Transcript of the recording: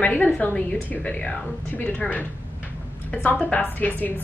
I might even film a YouTube video, to be determined. It's not the best tasting